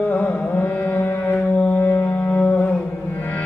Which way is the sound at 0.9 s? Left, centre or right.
Left.